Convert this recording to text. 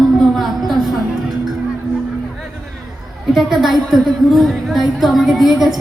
আমার আত্মার শান্তি। এটা একটা দায়িত্ব, একটা গুরু দায়িত্ব আমাকে দিয়ে গেছে।